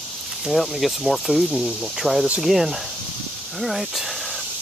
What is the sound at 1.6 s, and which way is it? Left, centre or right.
Speech, centre.